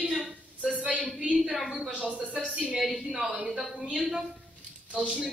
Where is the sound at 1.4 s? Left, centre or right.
Centre.